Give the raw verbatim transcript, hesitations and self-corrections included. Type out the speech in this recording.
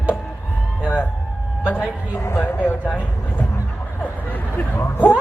ใช่ไหม มันใช้ครีมเหมือนเบลใช้ หัว